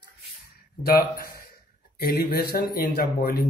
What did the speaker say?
The elevation in the boiling